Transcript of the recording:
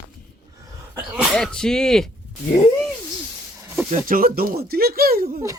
에치. 야, 저거 너무 어떻게 할 거야, 저거.